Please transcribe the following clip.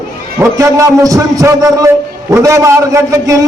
ముఖ్యంగా ముస్లిం సోదరులు ఉదయం 6 గంటలకి.